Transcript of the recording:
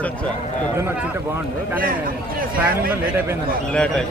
పొద్దున్న వచ్చింటే బాగుండు, కానీ ప్రయాణంలో లేట్ అయిపోయింది. లేట్.